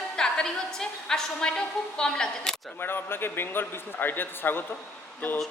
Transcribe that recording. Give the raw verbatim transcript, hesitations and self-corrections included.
তাড়াতাড়ি হচ্ছে আর সময়টাও খুব কম লাগছে। তো ম্যাডাম, আপনাকে বেঙ্গল বিজনেস আইডিয়াতে স্বাগত। তো।